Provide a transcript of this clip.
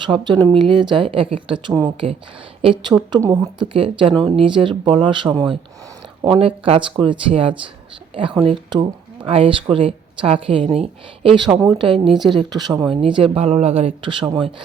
সব যেন মিলিয়ে যায় এক একটা চুমুকে। এই ছোট্ট মুহূর্তকে যেন নিজের বলার সময়। অনেক কাজ করেছি আজ, এখন একটু আয়েশ করে চা খেয়ে নিই। এই সময়টাই নিজের একটু সময়, নিজের ভালো লাগার একটু সময়।